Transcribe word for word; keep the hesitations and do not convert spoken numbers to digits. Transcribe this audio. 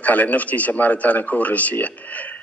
Kale naftiisa maaragtaana ka horreysiiya.